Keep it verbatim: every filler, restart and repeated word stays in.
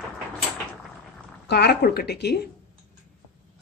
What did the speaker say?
கார கொழுக்கட்டைக்கு.